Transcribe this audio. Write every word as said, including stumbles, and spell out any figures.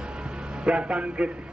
प्रासंगिक।